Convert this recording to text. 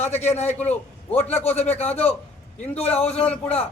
రాజకీయ నాయకులు ఓట్ల కోసమే కాదు, హిందువుల అవసరాలు కూడా.